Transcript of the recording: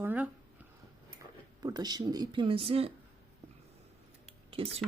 Sonra burada şimdi ipimizi kesiyoruz.